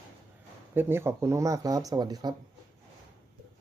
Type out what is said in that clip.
คลิปนี้ขอบคุณมากๆครับ สวัสดีครับ